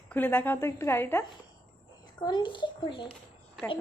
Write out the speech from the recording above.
খুলে দেখাও তো একটু গাড়িটা। কোন দিকে খুলে?